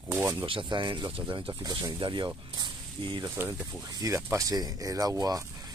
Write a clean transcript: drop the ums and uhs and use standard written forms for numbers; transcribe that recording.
Cuando se hacen los tratamientos fitosanitarios y los tratamientos fungicidas pase el agua.